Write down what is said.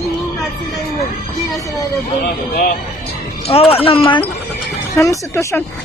Lahat sila yung hindi na sila Wawa naman. Anong sitwasyon?